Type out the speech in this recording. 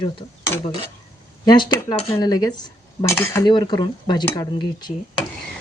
होतो. तर बघा, ह्या स्टेपला आपल्याला लगेच भाजी खालीवर करून भाजी काढून घ्यायची आहे.